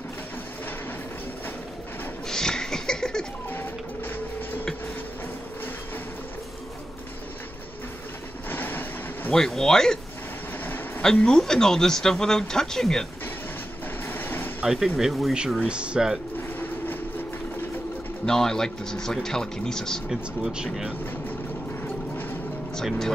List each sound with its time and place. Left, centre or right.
2.2 s a sound: centre
3.4 s printer: left
8.5 s vehicle: left
9.3 s speech: centre
11.0 s speech: centre
14.0 s vehicle: left
14.6 s speech: centre
16.3 s vehicle: left
18.2 s speech: centre
20.1 s speech: centre
21.8 s music: left